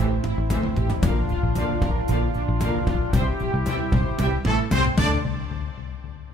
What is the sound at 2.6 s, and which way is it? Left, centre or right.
Music, centre.